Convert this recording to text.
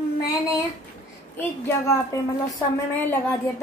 मैंने एक जगह पे मतलब सब में मैंने लगा दिया।